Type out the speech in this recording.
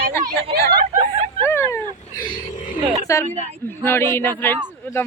Sir ನೋಡಿ, ನಮ್ಮ friends. ನಮ್ಮ.